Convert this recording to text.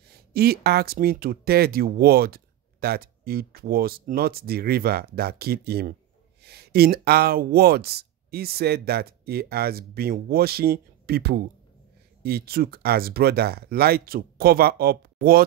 He asked me to tell the world that it was not the river that killed him. In her words, he said that he has been watching people he took as brother lied to cover up what.